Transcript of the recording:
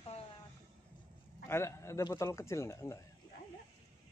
Ada botol kecil nggak? Enggak. Nggak ada.